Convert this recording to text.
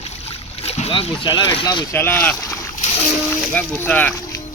बघ, भुसाला भेटला, भुसाला. बघ भुसा.